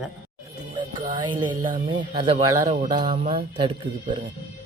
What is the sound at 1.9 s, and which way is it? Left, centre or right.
Speech, centre.